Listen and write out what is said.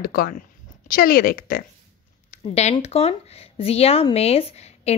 Corn. चलिए देखते हैं। Dent corn, Zea mays.